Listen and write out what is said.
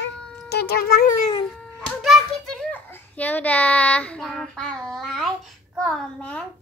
Cucu banget. Udah gitu dulu. Ya udah. Jangan lupa like, comment.